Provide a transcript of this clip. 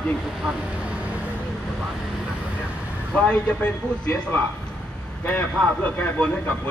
ยิ่งทุกท่าน ใครจะเป็นผู้เสียสละ แก้ผ้าเพื่อแก้บนให้กับ